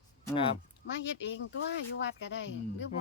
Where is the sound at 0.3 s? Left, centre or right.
Centre.